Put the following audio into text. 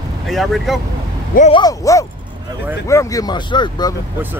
Hey, y'all ready to go? Whoa, whoa, whoa. Where I'm getting my shirt, brother? What shirt?